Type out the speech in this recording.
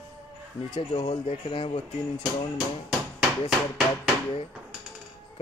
नीचे जो होल देख रहे हैं वो 3 इंच राउंड में base air pipe के लिए।